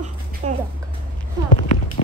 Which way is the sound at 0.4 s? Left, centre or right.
Right.